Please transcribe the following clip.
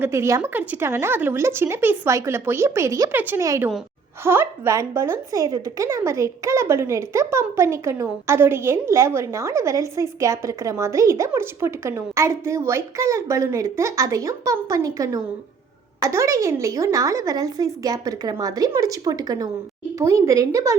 தெரியாம கடிச்சிட்டாங்கன்னா அதுல உள்ள சின்ன பீஸ் வாய்க்குள்ள போய் பெரிய பிரச்சனை ஆயிடும். Hot van balloon செய்யறதுக்கு நம்ம red colour balloon எடுத்து பம்ப் பண்ணிக்கணும். அதோட எண்ட்ல ஒரு 4 விரல் சைஸ் கேப் இருக்கிற மாதிரி இதை முடிச்சு போட்டுக்கணும். அடுத்து white colour balloon எடுத்து அதையும் பம்ப் பண்ணிக்கணும். அதோட எண்ட்லயும் 4 விரல் சைஸ் கேப் இருக்கிற மாதிரி முடிச்சு போட்டுக்கணும். இப்போ இந்த ரெண்டு